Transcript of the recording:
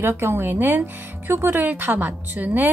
이럴 경우에는 큐브를 다 맞추는